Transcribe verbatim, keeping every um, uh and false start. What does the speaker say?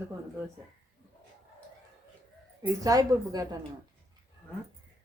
దోశ. ఇది చాయ్ పప్పు గట్టను.